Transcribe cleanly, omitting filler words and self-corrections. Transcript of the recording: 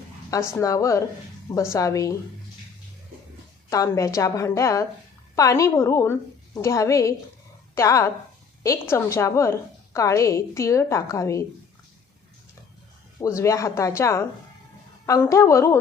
आसनावर बसावे. तांब्याच्या भांड्यात पाणी भरून घ्यावे. त्यात एक चमचाभर काळे तीळ टाकावे. उजव्या हाताच्या अंगठ्यावरून.